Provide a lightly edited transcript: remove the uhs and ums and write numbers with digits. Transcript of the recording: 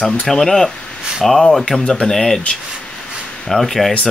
Something's coming up. Oh, it comes up an edge. Okay, so